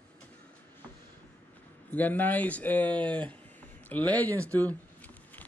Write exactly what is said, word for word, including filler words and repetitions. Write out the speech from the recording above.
We got nice uh, legends too.